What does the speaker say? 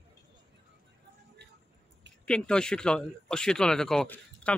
Pięknie oświetlone, tylko tam.